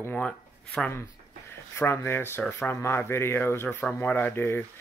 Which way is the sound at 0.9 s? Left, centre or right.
Left.